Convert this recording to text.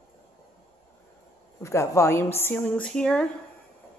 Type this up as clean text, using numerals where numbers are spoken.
We've got volume ceilings here.